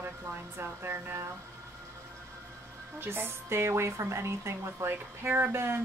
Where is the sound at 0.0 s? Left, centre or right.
Right.